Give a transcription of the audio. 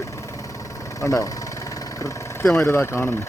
കണ്ടോ, കൃത്യമായിട്ട് ഇതാ കാണുന്നത്.